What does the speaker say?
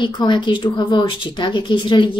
Jakiejś duchowości, tak? Jakiejś religii.